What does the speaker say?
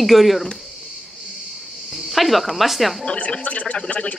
Görüyorum. Hadi bakalım başlayalım.